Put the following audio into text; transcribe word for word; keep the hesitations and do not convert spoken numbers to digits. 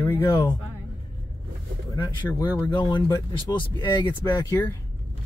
Here we go. We're not sure where we're going, but there's supposed to be agates back here.